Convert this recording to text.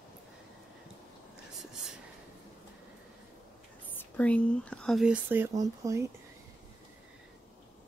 This is spring, obviously, at one point.